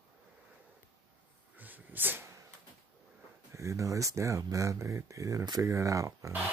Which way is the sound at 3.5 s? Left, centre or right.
Right.